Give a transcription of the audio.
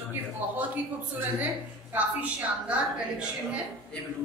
ये बहुत ही खूबसूरत है, काफी शानदार कलेक्शन है। ये।